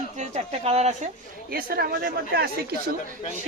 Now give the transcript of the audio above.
চারটে কালার আছে। এছাড়া আমাদের মধ্যে আছে কিছু।